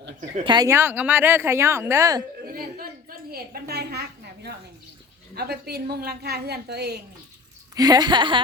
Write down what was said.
ไข่ย่องเอามาเด้อไข่ย่องเด้อ นี่แหละต้นเหตุบันไดหักนะพี่น้องนี่ เอาไปปีนมุงหลังคาเฮือนตัวเองนี่